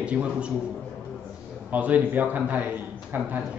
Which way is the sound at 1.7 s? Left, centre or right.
Centre.